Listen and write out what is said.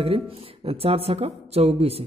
4 छक 24।